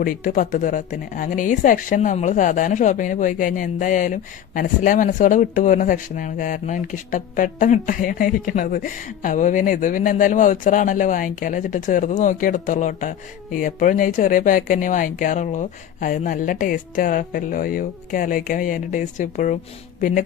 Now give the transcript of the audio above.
കൂടിയിട്ട് 10 ദിർഹത്തിന്. അങ്ങനെ ഈ സെക്ഷൻ നമ്മൾ സാധാരണ ഷോപ്പിങ്ങിന് പോയി കഴിഞ്ഞാൽ എന്തായാലും മനസ്സിലാ മനസ്സോടെ വിട്ടുപോകുന്ന സെക്ഷനാണ്. കാരണം എനിക്കിഷ്ടപ്പെട്ട മിഠായിയാണ് ഇരിക്കണത്. അപ്പോൾ പിന്നെ ഇത് പിന്നെ എന്തായാലും വൗച്ചറാണല്ലോ വാങ്ങിക്കാലോ വെച്ചിട്ട് ചെറുത് നോക്കി എടുത്തോളൂ കേട്ടോ. എപ്പോഴും ഞാൻ ഈ ചെറിയ പാക്ക് തന്നെ വാങ്ങിക്കാറുള്ളൂ. അത് നല്ല ടേസ്റ്റ് റഫല്ലോ. അയ്യോ, എനിക്ക് ആലോചിക്കാൻ വയ്യ അതിന്റെ ടേസ്റ്റ് ഇപ്പോഴും. പിന്നെ.